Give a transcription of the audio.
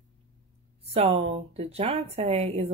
So Dejounte is